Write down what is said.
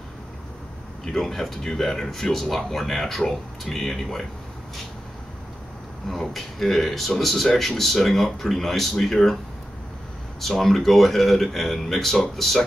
You don't have to do that, and it feels a lot more natural to me anyway. Okay, so this is actually setting up pretty nicely here. So I'm going to go ahead and mix up the second.